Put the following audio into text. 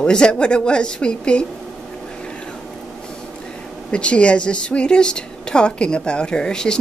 Is that what it was, Sweetpea? But she has the sweetest talking about her. She's